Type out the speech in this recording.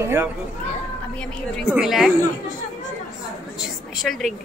अभी हमें ये ड्रिंक मिला है, कुछ स्पेशल ड्रिंक।